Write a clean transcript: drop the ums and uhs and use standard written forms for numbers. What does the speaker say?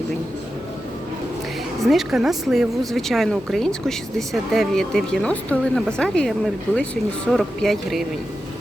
Знижка на сливу, звичайно, українську 69,90, але на базарі ми були сьогодні 45 гривень.